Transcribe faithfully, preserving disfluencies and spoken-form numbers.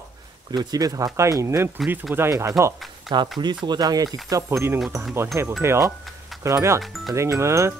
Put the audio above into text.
그리고 집에서 가까이 있는 분리수거장에 가서 자, 분리수거장에 직접 버리는 것도 한번 해보세요. 그러면 선생님은